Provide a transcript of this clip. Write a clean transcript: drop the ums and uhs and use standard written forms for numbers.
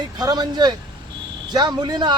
खरं म्हणजे ज्या मुलीनं.